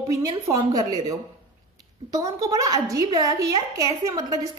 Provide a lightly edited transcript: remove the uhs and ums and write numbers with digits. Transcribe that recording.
Opinion form कर ले रहे हो। तो उनको बड़ा अजीब लगा कि यार कैसे, मतलब जिसके